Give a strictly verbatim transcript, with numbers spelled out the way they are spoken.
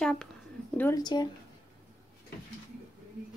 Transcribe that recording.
Dulce.